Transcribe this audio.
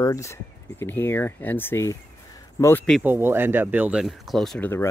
Birds you can hear and see. Most people will end up building closer to the road.